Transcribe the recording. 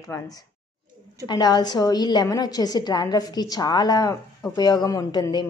Once. And also ఈ lemon వచ్చేసి డాండ్రఫ్కి చాలా ఉపయోగం ఉంటుంది.